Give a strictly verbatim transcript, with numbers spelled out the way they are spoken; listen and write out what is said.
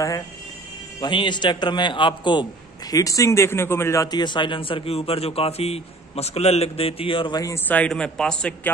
है। वहीं इस ट्रैक्टर में आपको हीट सिंक देखने को मिल जाती है साइलेंसर के ऊपर, जो काफ़ी मस्कुलर लुक देती है। और वहीं इस साइड में पास से क्या।